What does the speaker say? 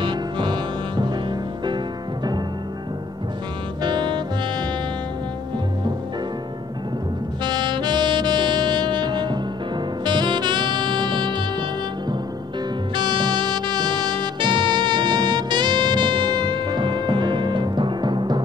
(no speech)